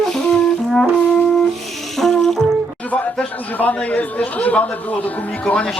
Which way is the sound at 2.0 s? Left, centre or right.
Centre.